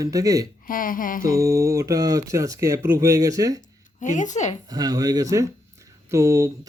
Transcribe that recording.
টাকে। হ্যাঁ হ্যাঁ। তো ওটা হচ্ছে আজকে অ্যাপ্রুভ হয়ে গেছে। হয়ে গেছে? হ্যাঁ, হয়ে গেছে। তো।